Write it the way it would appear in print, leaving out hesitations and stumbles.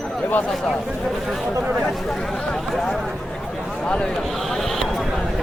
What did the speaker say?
এবার।